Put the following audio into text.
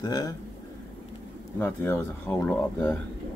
There. Bloody hell, there's a whole lot up there.